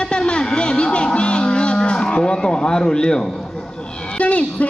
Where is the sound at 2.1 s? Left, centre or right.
Centre.